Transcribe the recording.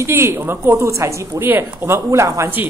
地，我们过度采集捕猎，我们污染环境。